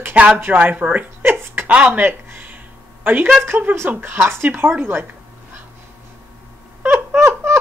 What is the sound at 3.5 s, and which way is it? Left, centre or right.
Speech, right.